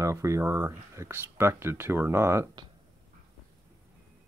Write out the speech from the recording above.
Know if we are expected to or not.